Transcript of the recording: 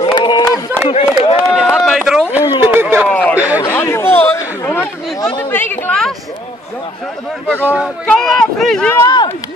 Die had meter om. Wat een beker Klaas. Kom op, Frisia!